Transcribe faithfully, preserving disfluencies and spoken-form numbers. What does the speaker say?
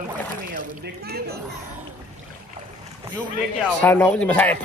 साढ़े नौ बजे मसाए।